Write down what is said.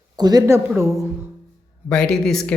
కుదిరినప్పుడు బయటికి తీసుకెళ్ళి.